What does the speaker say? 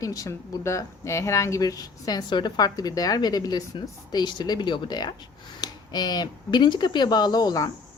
için burada herhangi bir sensörde farklı bir değer verebilirsiniz. Değiştirilebiliyor bu değer. Birinci kapıya bağlı olan